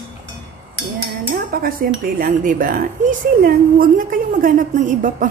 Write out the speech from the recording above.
Yan, napakasimple lang, di ba? Easy lang. Huwag na kayong maghanap ng iba pa.